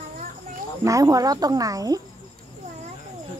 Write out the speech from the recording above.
ไหนหัวเราะตรงไหน